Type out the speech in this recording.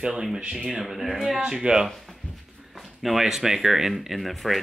Filling machine over there. Look at you go. No ice maker in the fridge.